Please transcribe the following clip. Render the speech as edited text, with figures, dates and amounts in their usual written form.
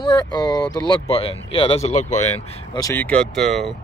The lock button. Yeah, that's the lock button. Also, you got the